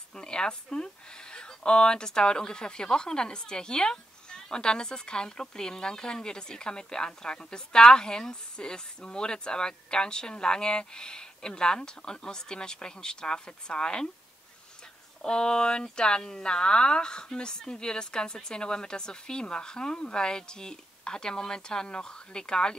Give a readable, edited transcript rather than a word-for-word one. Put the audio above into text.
1.1. Und das dauert ungefähr 4 Wochen, dann ist der hier. Und dann ist es kein Problem, dann können wir das Ikamet beantragen. Bis dahin ist Moritz aber ganz schön lange im Land und muss dementsprechend Strafe zahlen. Und danach müssten wir das Ganze 10 Uhr mit der Sophie machen, weil die hat ja momentan noch legal